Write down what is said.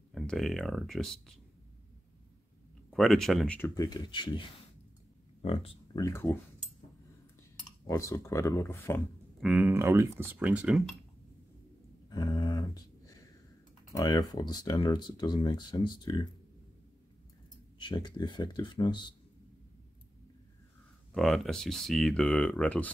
And they are just quite a challenge to pick, actually. That's really cool. Also quite a lot of fun. I'll leave the springs in. And I have for the standards, it doesn't make sense to check the effectiveness. But as you see, the rattlesnake